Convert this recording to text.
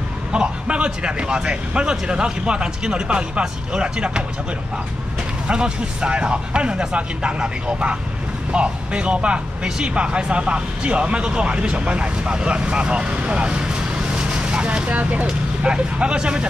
好无？莫讲一粒卖偌济，莫讲一粒头斤半重，一斤予你120、140就好啦，这粒价袂超过200。咱讲一句实在啦吼，啊两粒3斤重啦，卖500，吼，卖500，卖400，开300，只要莫阁讲啊，你欲上班来200就好啊，200块。来，啊，阁啥物食？